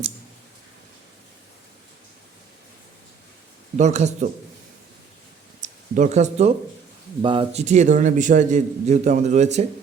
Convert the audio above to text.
দরখাস্ত বা চিঠি এ ধরনের বিষয় যেহেতু আমাদের রয়েছে।